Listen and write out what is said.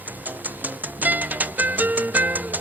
(no speech)